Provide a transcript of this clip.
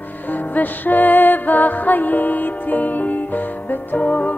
ושבע חייתי בתוך.